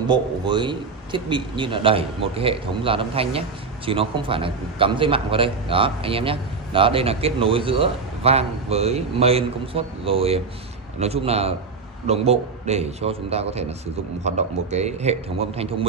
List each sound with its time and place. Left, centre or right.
0.1 s a man's voice: centre